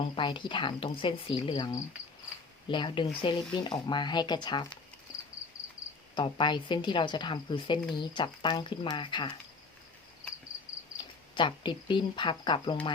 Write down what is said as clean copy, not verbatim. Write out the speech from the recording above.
ลงไปที่ฐานตรงเส้นสีเหลือง แล้วดึงเส้นริบบิ้นออกมาให้กระชับ ต่อไปเส้นที่เราจะทำคือเส้นนี้จับตั้งขึ้นมาค่ะ จับริบบิ้นพับกลับลงมา